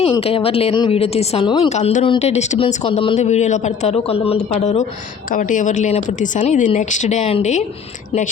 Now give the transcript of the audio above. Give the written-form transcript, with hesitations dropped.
ఇంకా ఎవరు లేరని వీడియో తీసాను. ఇంకా అందరూ ఉంటే డిస్టర్బెన్స్, కొంతమంది వీడియోలో పడతారు, కొంతమంది పడరు. కాబట్టి ఎవరు లేనప్పుడు తీసాను. ఇది నెక్స్ట్ డే అండి. నెక్స్ట్.